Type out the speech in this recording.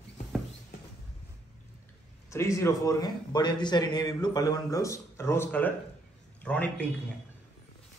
304ங்க. Body of the saree navy blue, பல்லுவன் blouse rose colour, Rani பிங்க்குங்க.